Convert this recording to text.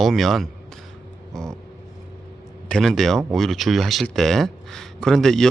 나오면 되는데요. 오일을 주유하실 때. 그런데